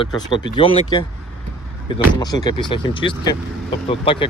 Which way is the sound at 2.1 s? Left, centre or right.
Centre.